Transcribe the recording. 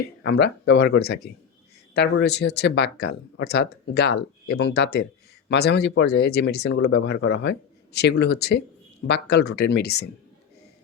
আমরা ব্যবহার করে থাকি। তারপর রয়েছে হচ্ছে বাক্কাল, অর্থাৎ গাল এবং দাঁতের মাঝামাঝি পর্যায়ে যে মেডিসিনগুলো ব্যবহার করা হয় সেগুলো হচ্ছে বাক্কাল রুটের মেডিসিন।